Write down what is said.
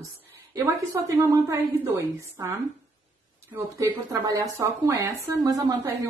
Eu aqui só tenho a manta R2, tá? Eu optei por trabalhar só com essa, mas a manta R1